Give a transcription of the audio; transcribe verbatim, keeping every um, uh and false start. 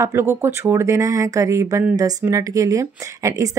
आप लोगों को छोड़ देना है करीबन दस मिनट के लिए। एंड इस।